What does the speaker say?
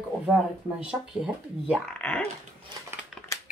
Of waar ik mijn zakje heb. Ja.